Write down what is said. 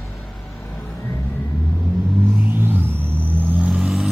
(no speech)